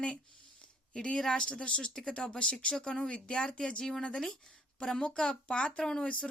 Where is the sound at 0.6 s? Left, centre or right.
Left.